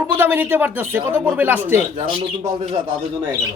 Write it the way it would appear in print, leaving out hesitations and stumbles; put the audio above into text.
অল্প দামে নিতে পারতেছে। কত পড়বে লাস্টে? যারা নতুন পালতে চায় তাদের জন্য 1000।